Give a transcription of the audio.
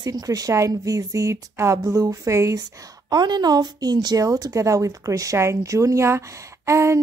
Seen Chrisean visit Blueface on and off in jail together with Chrisean Jr. And